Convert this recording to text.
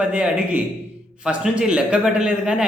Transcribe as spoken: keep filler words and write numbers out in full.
పదే అడిగి ఫస్ట్ నుంచి లెక్క పెట్టలేదు కానీ.